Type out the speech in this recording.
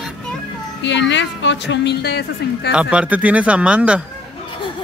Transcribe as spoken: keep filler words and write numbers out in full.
Tienes ocho mil de esas en casa. Aparte tienes a Amanda.